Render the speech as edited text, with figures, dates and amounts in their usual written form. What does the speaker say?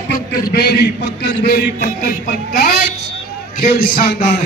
Pankaj berry, Pankaj berry, Pankaj Pankaj, खेल शानदार।